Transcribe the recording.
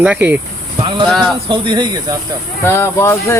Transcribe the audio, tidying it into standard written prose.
নাকি? বাংলাদেশ এখন সৌদি হয়ে গেছে আস্তে আস্তে। তা বলছে।